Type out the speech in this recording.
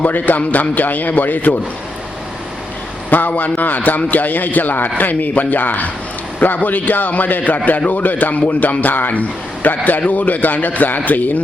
บริกรรมทำใจให้บริสุทธิ์ ภาวนาทำใจให้ฉลาดให้มีปัญญา พระพุทธเจ้าไม่ได้ตรัสรู้ด้วยทำบุญทำทาน ตรัสรู้ด้วยการรักษาศีล